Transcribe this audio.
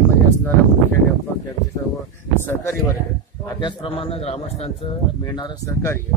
मध्ये असणारा मुख्याध्यापक, त्यांचे सर्व सहकारी वर्ग, त्याचप्रमाणे ग्रामस्थांचं मिळणारं सहकार्य.